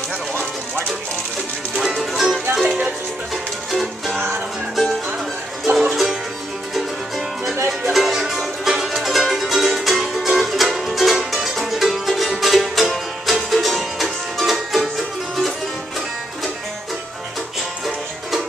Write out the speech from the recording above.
They had a lot more microphones than new microphones. Yeah, I think those are supposed to be, I don't know. I don't know. They may be up there or something. I don't know.